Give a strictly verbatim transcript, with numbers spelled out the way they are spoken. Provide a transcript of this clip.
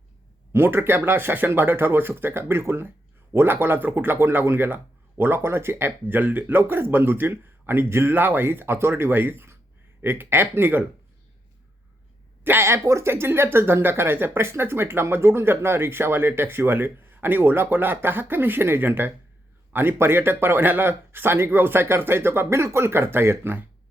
Motor कॅबला शासन भाडं ठरवू शकतं का? बिलकुल नाही. ओला कोला तर कुठला कोण लागून गेला. ओला कोलाची ॲप जल्दी लवकरच बंद होतील आणि जिल्हा wise, authority wise एक ॲप निघल. त्या ॲपवर त्या जिल्ह्यातच धंदा करायचा आहे, प्रश्नच मिटला. मग जोडून जात ना रिक्षावाले, टॅक्सीवाले. आणि ओला कोला आता हा कमिशन एजंट आहे. आणि पर्यटक परवान्याला स्थानिक व्यवसाय करता येतो का? बिलकुल करता येत नाही.